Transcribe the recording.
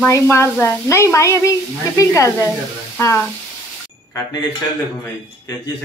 माही मार रहा है, नहीं माही अभी कीपिंग कर रहा है। हाँ, काटने का स्टाइल देखो, मैं कैंची से।